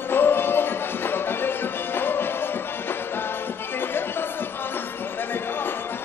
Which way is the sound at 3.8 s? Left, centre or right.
Left.